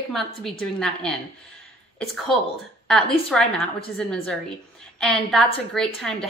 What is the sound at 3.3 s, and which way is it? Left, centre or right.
Speech, centre.